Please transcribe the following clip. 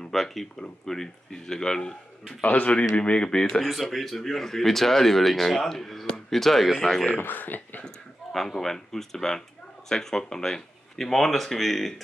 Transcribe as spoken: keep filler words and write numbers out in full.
Vi bare kigge på dem, fordi de ser godt ud. Også fordi vi er mega beta. Vi er så beta, vi er under beta. Vi tør alligevel ikke engang. Charlie, eller sådan. Vi tør ikke at snakke med dem. Mango vand, husk det, børn. Seks frugt om dagen. I morgen der skal vi.